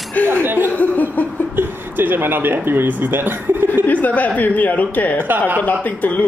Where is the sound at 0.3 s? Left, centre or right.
Right.